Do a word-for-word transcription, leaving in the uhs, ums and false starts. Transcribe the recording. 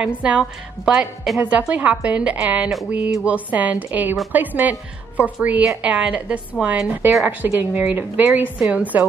Now, but it has definitely happened, and we will send a replacement for free. And this one, they're actually getting married very soon, so.